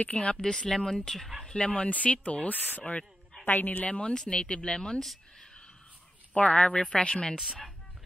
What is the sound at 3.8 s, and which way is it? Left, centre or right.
Speech, left.